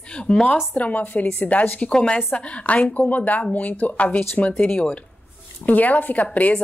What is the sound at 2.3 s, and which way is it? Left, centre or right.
A woman's voice, left.